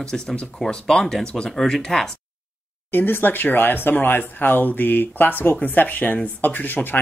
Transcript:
Of systems of correspondence was an urgent task. In this lecture, I have summarized how the classical conceptions of traditional Chinese